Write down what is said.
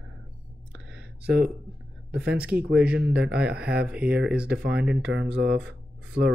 So the Fenske equation that I have here is defined in terms of flow